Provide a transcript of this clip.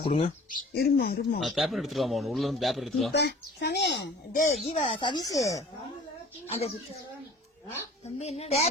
கொடுங்க. இருமா இருமா. பேப்பர் எடுத்துட்டு வாமா, உள்ள இருந்து பேப்பர் எடுத்துட்டு வா. இப்ப சாமி, டேய் ஜீவா, சதீஷ், அந்த தம்பி என்ன?